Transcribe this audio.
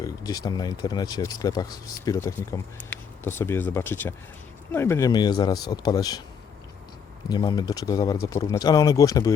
Gdzieś tam na internecie, w sklepach z pirotechniką, to sobie je zobaczycie. No i będziemy je zaraz odpalać. Nie mamy do czego za bardzo porównać, ale one głośne były.